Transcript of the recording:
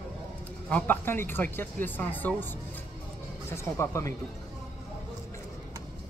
En partant les croquettes là, sans sauce, ça se compare pas à McDo.